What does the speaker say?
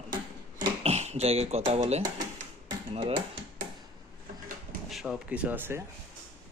জায়গায় কথা বলে ওনারা, সব কিছু আছে।